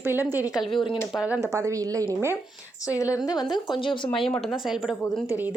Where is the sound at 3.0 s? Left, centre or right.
Left.